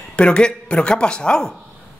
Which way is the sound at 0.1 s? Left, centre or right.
Centre.